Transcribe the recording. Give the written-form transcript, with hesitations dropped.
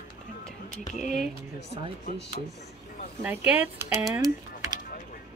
된장찌개, The side dishes. Nuggets and.